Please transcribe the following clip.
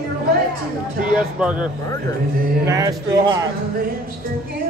PS Burger. Nashville Hot.